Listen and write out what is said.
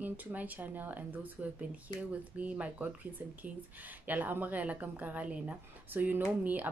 Into my channel and those who have been here with me, my God queens and kings, ya la amogela ka moka ga lena. So you know me.